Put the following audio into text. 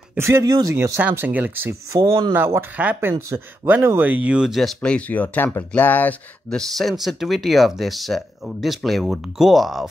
If you're using your Samsung Galaxy phone, what happens whenever you just place your tempered glass, the sensitivity of this display would go off.